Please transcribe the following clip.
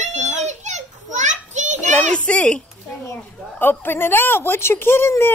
Let me see. Open it up. What you get in there?